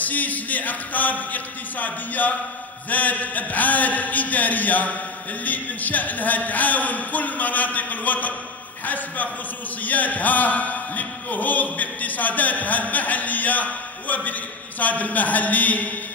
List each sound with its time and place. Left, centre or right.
0.0 s music: left